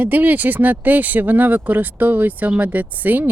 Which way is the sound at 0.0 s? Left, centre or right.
Right.